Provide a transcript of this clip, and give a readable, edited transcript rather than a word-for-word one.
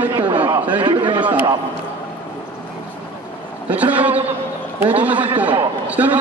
校が射撃を受けました。こちらオートマセット北の。